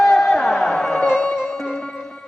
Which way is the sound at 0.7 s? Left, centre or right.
Centre.